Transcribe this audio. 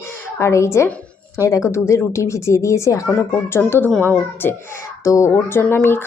আর এই যে এই দেখো দুধে রুটি ভিজিয়ে দিয়েছি, এখনও পর্যন্ত ধোঁয়া উঠছে। তো ওর জন্য আমি।